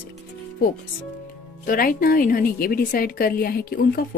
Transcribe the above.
Focus. तो right now इन्होंने ये भी डिसाइड कर लिया है कि उनका।